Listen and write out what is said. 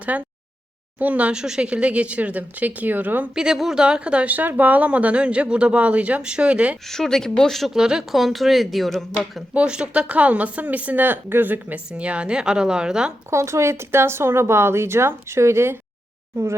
Bundan şu şekilde geçirdim. Çekiyorum. Bir de burada arkadaşlar bağlamadan önce burada bağlayacağım. Şöyle şuradaki boşlukları kontrol ediyorum. Bakın. Boşlukta kalmasın, misine gözükmesin yani aralardan. Kontrol ettikten sonra bağlayacağım. Şöyle.